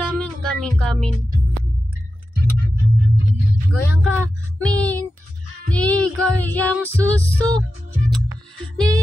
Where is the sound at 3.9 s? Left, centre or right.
Centre.